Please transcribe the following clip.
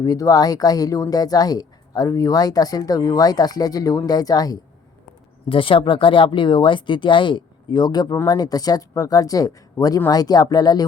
विधवा आहे का हे लिहून द्यायचं आहे आणि विवाहित असेल तर विवाहित असल्याचे लिहून द्यायचं आहे. जशा प्रकारे आपली वैवाहिक स्थिती आहे योग्यप्रमाणे तशाच प्रकारचे वरील माहिती आपल्याला लिहून.